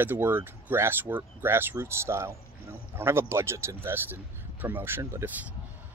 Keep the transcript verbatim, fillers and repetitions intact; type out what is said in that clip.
The word grass grassroots style. You know, I don't have a budget to invest in promotion, but if